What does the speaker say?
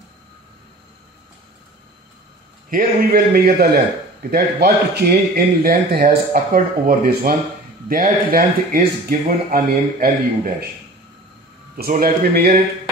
Here we will measure the length, that what change in length has occurred over this one. That length is given a name LU dash. So let me measure it.